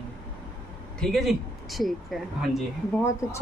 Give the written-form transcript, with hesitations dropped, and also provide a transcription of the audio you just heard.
ठीक है जी। ठीक है। हाँ जी। बहुत अच्छा।